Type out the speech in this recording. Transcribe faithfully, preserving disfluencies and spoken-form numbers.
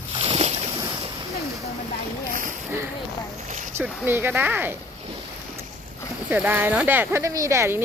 นั่งอยู่ตรงบันไดนี่ไงนั่งไม่ไป ชุดนี้ก็ได้ เสียดายเนาะแดดถ้าได้มีแดดอีก